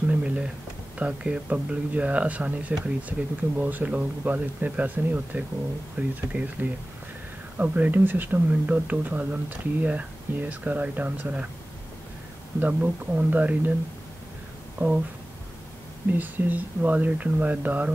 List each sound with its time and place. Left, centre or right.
0.0 s a sound: centre
0.9 s speech: centre
12.5 s speech: right
14.8 s speech: right
16.1 s speech: right